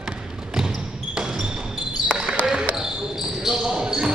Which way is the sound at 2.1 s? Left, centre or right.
Centre.